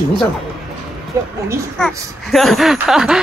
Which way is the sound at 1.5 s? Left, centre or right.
Centre.